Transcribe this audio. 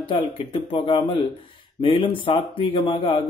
கெட்டுப்போகாமல் மேலும் சாத்வீகமாக.